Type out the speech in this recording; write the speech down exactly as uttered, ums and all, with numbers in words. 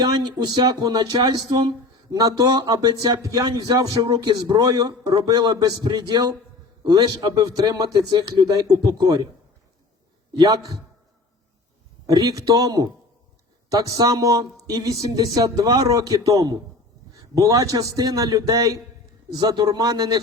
П'янь усяку начальством на то, аби ця п'янь, взявши в руки зброю, робила безпреділ, лиш аби втримати цих людей у покорі. Як рік тому, так само і вісімдесят два роки тому була частина людей, задурманених.